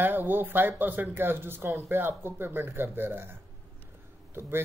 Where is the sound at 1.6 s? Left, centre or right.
Right.